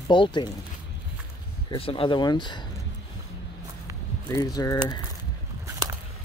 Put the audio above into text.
Bolting. Here's some other ones. These are